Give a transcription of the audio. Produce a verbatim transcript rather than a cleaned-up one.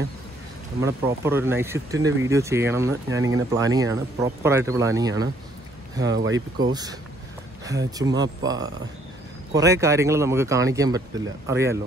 നമ്മൾ പ്രോപ്പർ ഒരു night ഷിഫ്റ്റിന്റെ video ചെയ്യണമെന്ന് ഞാനിങ്ങനെ പ്ലാനിങ് ആണ്, പ്രോപ്പറായിട്ട് പ്ലാനിങ് ആണ്. Why because ചുമ്മാ കുറേ കാര്യങ്ങൾ നമുക്ക് കാണിക്കാൻ പറ്റത്തില്ല, അറിയാമല്ലോ.